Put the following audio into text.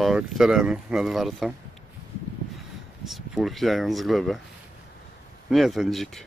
Kawałek terenu nad Wartą, spulchniając glebę. Nie ten dzik.